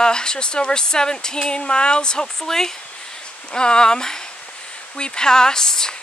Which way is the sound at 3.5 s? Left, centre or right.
Left.